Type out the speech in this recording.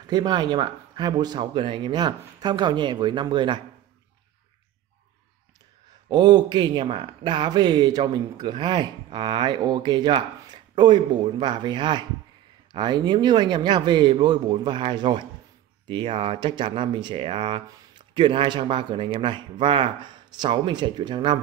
Thêm 2 anh em ạ, 246 cửa này anh em nhá. Tham khảo nhẹ với 50 này. Ok anh em ạ, đá về cho mình cửa 2. Đấy, ok chưa? Đôi 4 và về 2. Đấy, nếu như anh em nhá về đôi 4 và 2 rồi thì chắc chắn là mình sẽ chuyển 2 sang 3 cửa này anh em này, và 6 mình sẽ chuyển sang 5.